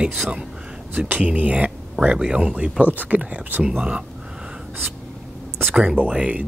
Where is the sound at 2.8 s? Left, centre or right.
Right.